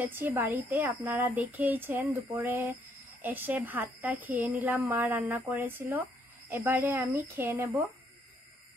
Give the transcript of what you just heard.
বাড়িতে, আপনারা দেখেইছেন দুপুরে এসে ভাতটা খেয়ে নিলাম, মা রান্না করেছিল। এবারে আমি খেয়ে নেব।